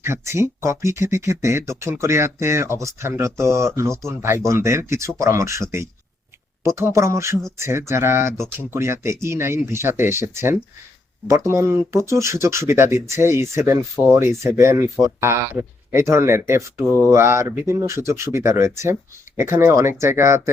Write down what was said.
খাচ্ছি। কফি খেতে খেতে দক্ষিণ কোরিয়াতে অবস্থানরত নতুন ভাই বোনদের কিছু পরামর্শ দেই। প্রথম পরামর্শ হচ্ছে, যারা দক্ষিণ কোরিয়াতে E9 ভিসাতে এসেছেন, বর্তমান প্রচুর সুযোগ সুবিধা দিচ্ছে। E74, E74R, এই ধরনের F2R বিভিন্ন সুযোগ সুবিধা রয়েছে। এখানে অনেক জায়গাতে।